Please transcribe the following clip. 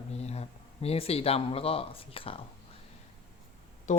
นี้นะครับ มีสีดำแล้วก็สีขาว ตัว